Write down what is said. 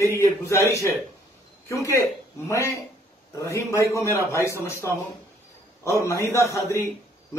मेरी ये गुजारिश है, क्योंकि मैं रहीम भाई को मेरा भाई समझता हूं और नाहिदा खादरी।